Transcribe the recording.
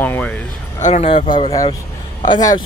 Long ways. I don't know if I would have, I'd have.